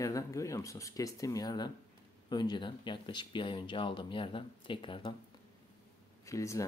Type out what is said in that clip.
Yerden görüyor musunuz? Kestiğim yerden önceden yaklaşık bir ay önce aldığım yerden tekrardan filizlen.